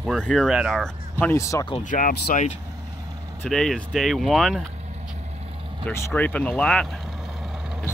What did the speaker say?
We're here at our honeysuckle job site. Today is day one. They're scraping the lot. As